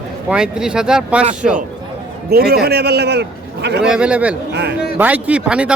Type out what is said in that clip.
35,500। গরু ওখানে অ্যাভেলেবেল। গরু অ্যাভেলেবেল। হ্যাঁ। ভাই, কি পানি?